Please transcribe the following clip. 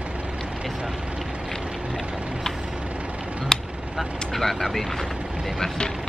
Isa. Iba, tabi. Hindi mas.